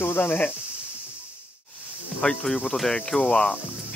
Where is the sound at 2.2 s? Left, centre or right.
Centre.